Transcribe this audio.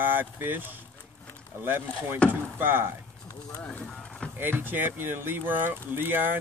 Five fish, 11.25. Eddie Champion and Leon.